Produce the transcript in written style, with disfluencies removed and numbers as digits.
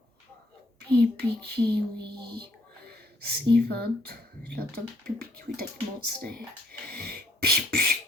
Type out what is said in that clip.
Pipi Kiwi. Z event. Dlatego Pipi Kiwi taki mocny. Pipi.